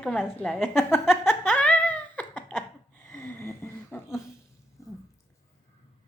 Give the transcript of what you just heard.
മനസ്സിലായോ?